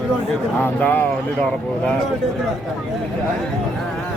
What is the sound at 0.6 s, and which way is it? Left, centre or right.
Speech, centre.